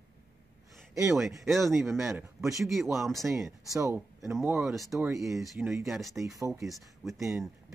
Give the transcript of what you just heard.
Anyway, it doesn't even matter. But you get what I'm saying. So, and the moral of the story is, you know, you got to stay focused within.